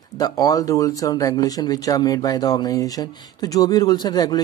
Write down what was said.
The all rules and regulation which are made by the organization. तो जो भी rules and regulation.